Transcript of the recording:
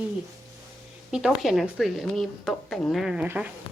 มีโต๊ะเขียนหนังสือ มีโต๊ะแต่งหน้านะคะ